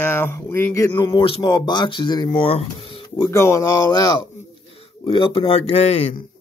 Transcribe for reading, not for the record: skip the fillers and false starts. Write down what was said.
Now, we ain't getting no more small boxes anymore. We're going all out. We up in our game.